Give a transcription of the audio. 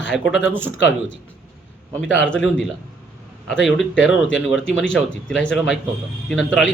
हायकोर्टात त्यातून सुटका हवी होती. मग मी त्या अर्ज लिहून दिला. आता एवढी टेरर होती आणि वरती मनीषा होती, तिला हे सगळं माहीत नव्हतं. ती नंतर आली.